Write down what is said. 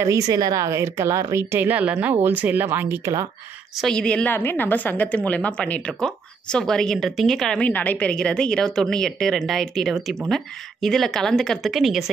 ரீசேலராக இருக்கலாம், ரீட்டெயிலாக இல்லைன்னா ஹோல்சேலில் வாங்கிக்கலாம். ஸோ இது எல்லாமே நம்ம சங்கத்தின் மூலயமா பண்ணிகிட்ருக்கோம். ஸோ வருகின்ற திங்கட்கிழமை நடைபெறுகிறது 21/8/2023. இதில் கலந்துக்கிறதுக்கு நீங்கள்.